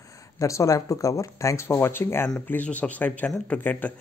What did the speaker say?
That's all I have to cover. Thanks for watching, and please do subscribe channel to get